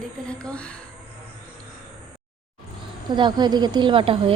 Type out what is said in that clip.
দেখতে থাকো। তো দেখো এদিকে তিল বাটা হয়ে।